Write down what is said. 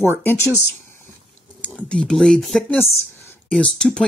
Inches. The blade thickness is 2.